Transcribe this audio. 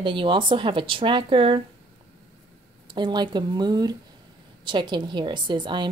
And then you also have a tracker and like a mood check-in here. It says, I am